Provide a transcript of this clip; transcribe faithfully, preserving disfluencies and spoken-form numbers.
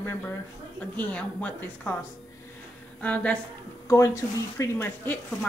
Remember again what this costs. Uh, that's going to be pretty much it for my